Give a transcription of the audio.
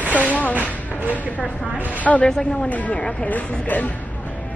So long. Is this your first time? Oh, there's like no one in here. Okay, this is good.